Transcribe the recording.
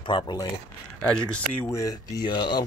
Proper length. As you can see with the